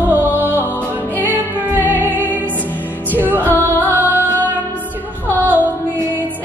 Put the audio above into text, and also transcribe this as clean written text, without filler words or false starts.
Warm embrace, two arms to hold me.